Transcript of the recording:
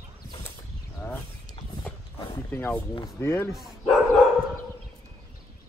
Tá? Aqui tem alguns deles.